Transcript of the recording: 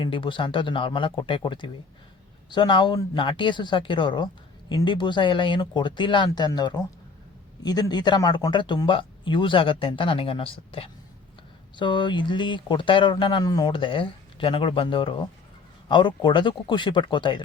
ಹಿಂಡಿ ಬೂಸ ಅಂತ ಅದು ನಾರ್ಮಲಾಗಿ ಕೊಟ್ಟೇ ಕೊಡ್ತೀವಿ. ಸೊ ನಾವು ನಾಟಿ ಹಸು ಸಾಕಿರೋರು ಹಿಂಡಿ ಬೂಸ ಎಲ್ಲ ಏನು ಕೊಡ್ತಿಲ್ಲ ಅಂತಂದವರು ಇದನ್ನು ಈ ಥರ ಮಾಡಿಕೊಂಡ್ರೆ ತುಂಬ ಯೂಸ್ ಆಗುತ್ತೆ ಅಂತ ನನಗೆ ಅನ್ನಿಸುತ್ತೆ. ಸೊ ಇಲ್ಲಿ ಕೊಡ್ತಾ ಇರೋರನ್ನ ನಾನು ನೋಡಿದೆ, ಜನಗಳು ಬಂದವರು ಅವರು ಕೊಡೋದಕ್ಕೂ ಖುಷಿ ಪಟ್ಕೋತಾಯಿದ್ರು.